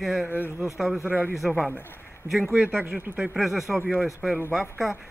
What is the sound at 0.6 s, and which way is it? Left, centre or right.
Speech, centre.